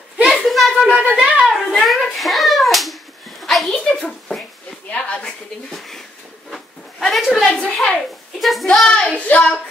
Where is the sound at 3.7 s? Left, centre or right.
Centre.